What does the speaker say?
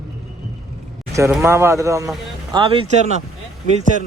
ചെറുമാ വാതിൽ വന്ന ആ വീൽ ചെയറിനാ.